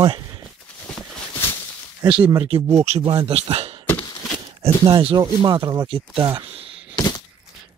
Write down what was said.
Esimerkin vuoksi vain tästä, että näin se on Imatrallakin tää.